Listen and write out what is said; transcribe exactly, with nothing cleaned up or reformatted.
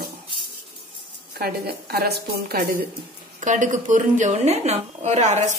கடுகு அரை ஸ்பூன் கடுகு. கடுகு பொரிஞ்ச உடனே நான் ஒரு அரை.